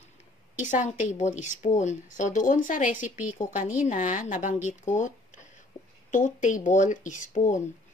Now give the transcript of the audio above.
Isang tablespoon. So, doon sa recipe ko kanina, nabanggit ko 2 tablespoon.